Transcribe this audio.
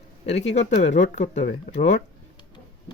এটা কি করতে হবে? রোট করতে হবে, রোট।